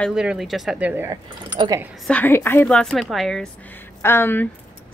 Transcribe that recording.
I literally just had, there they are. Okay, sorry, I had lost my pliers.